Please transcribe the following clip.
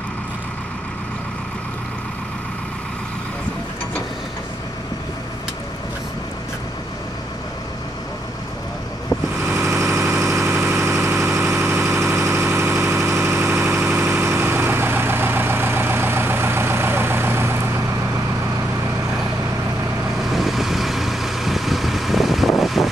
(no speech)